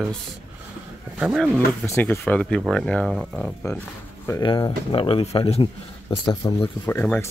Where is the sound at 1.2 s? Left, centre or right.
Centre.